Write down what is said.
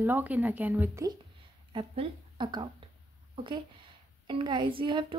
Log in again with the Apple account. Okay, and guys, you have to